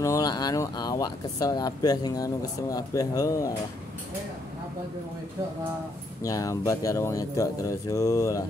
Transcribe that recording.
Nolak anu awak kesel kabeh, sing anu kesel kabeh, oh alah. Nyambat karo wong wedok terus, oh lah.